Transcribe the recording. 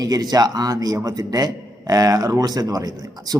അംഗീകരിച്ച ആ നിയമത്തിന്റെ റൂൾസ് എന്ന് പറയുന്നത്.